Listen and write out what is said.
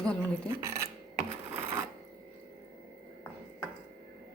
घालून घेते.